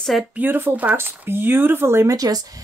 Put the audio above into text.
Said beautiful box, beautiful images.